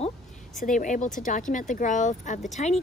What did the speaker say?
So they were able to document the growth of the tiny